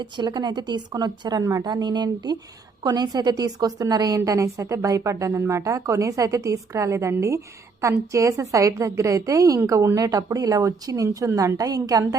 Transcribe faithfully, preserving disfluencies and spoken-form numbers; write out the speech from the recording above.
చిలకనైతే తీసుకొని వచ్చారనమాట. నేనేంటి కొనేసి అయితే తీసుకొస్తున్నారా ఏంటనేసి అయితే భయపడ్డాను అనమాట. కొనేసి అయితే తీసుకురాలేదండి. తను చేసే సైట్ దగ్గర అయితే ఇంకా ఉండేటప్పుడు ఇలా వచ్చి నించుందంట. ఇంకెంత.